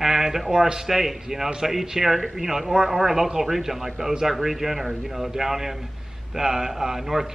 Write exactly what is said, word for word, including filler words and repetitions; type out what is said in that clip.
And or a state, you know, so each area, you know, or, or a local region like the Ozark region, or, you know, down in the uh, North.